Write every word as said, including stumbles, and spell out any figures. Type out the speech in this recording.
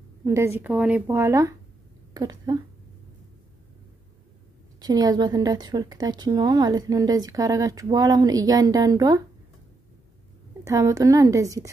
እንደዚህ ከሆነ በኋላ ቅርታ እችን ያዟት እንዳትሾልክ ታችኛዋ ማለት ነው። እንደዚህ ካረጋችሁ በኋላ አሁን እያንዳንዷ ታመጡና እንደዚህ።